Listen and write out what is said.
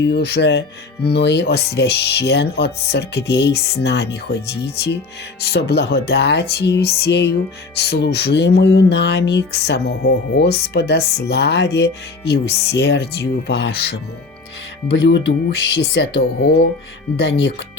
Же, но и освящен от церквей с нами ходити, со благодатию сею, служимою нами к самого Господа славе и усердию вашему. Блюдущеся того, да никто